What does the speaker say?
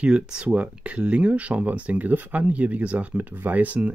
Viel zur Klinge. Schauen wir uns den Griff an. Hier wie gesagt mit weißen